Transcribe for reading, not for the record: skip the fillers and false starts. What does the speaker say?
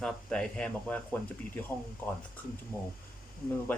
ครับ แต่ไอแทนบอกว่าควรจะไปอยู่ที่ห้องก่อนสักครึ่งชั่วโมงไม่รู้ไป